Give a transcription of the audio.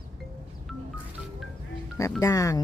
แบบด่าง